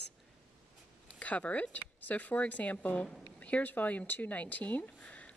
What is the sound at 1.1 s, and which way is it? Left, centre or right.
Speech, left.